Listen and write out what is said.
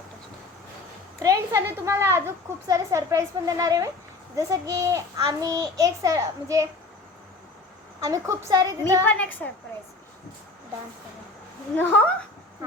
Friends, आणि तुम्हाला अजून खूप सारे सरप्राईज पण देणार आहे मी. जसं की आम्ही एक सर म्हणजे आम्ही खूप सारे मी पण एक surprise. Dance. No.